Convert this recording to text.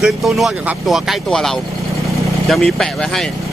ขึ้นตู้นวดกันครับ ตัวใกล้ตัวเรา จะมีแปะไว้ให้